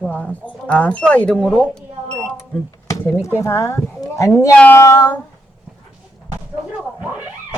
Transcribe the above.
수아 이름으로? 응. 재밌게 봐. 안녕. 여기로 갈까?